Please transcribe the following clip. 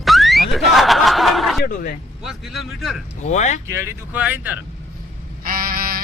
હજુ તો 5 કિલોમીટર છેટું છે. 5 કિલોમીટર? હોય. કેડી દુખો આવી ને તાર.